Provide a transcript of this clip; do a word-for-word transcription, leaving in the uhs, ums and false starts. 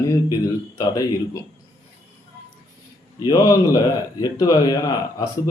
அணிவிப்பதில் தடை இருக்கும். யோகங்களை எட்டு வகையான அசுப.